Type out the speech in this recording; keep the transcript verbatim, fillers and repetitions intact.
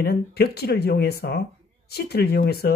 벽지를 이용해서 시트를 이용해서.